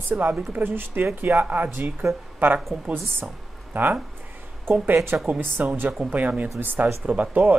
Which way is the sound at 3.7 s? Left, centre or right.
Right.